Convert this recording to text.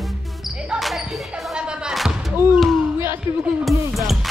Et non, t'as dit d'avoir la baballe. Ouh, il reste plus beaucoup de monde là.